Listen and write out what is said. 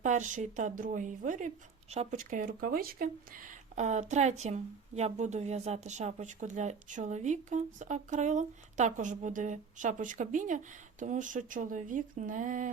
Перший та другий виріб, шапочка і рукавички. Третім я буду в'язати шапочку для чоловіка з акрилу. Також буде шапочка біня, тому що чоловік не